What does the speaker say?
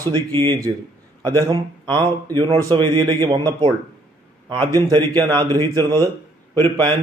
ആസ്വദിക്കുകയും ചെയ്തു. അദ്ദേഹം ആ യുവജനോത്സവ വേദിയിലേക്ക് വന്നപ്പോൾ ആദ്യം ധരിക്കാൻ ആഗ്രഹിച്ചിരുന്നത് ഒരു പാൻറ്.